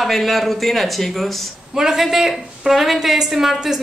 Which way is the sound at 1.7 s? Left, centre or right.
Centre.